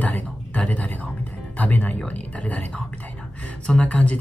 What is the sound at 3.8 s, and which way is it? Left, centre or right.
Speech, left.